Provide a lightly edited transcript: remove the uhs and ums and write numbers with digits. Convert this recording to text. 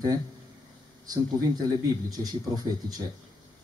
Sunt cuvintele biblice și profetice.